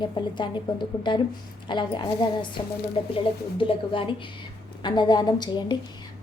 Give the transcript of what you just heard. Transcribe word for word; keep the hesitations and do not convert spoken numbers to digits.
ఫలితాన్ని పొందుకుంటారు. అలాగే అన్నదానాశ్రమంలో ఉన్న పిల్లలకు, వృద్ధులకు కానీ అన్నదానం చేయండి.